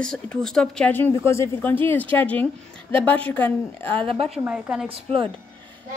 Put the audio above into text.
It will stop charging, because if it continues charging, the battery can explode.